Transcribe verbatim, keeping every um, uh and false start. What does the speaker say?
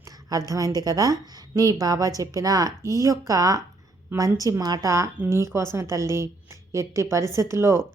అర్థమైంది కదా? నీ బాబా చెప్పిన ఈ యొక్క మంచి మాట నీ కోసం తల్లి. ఎట్టి పరిస్థితుల్లో.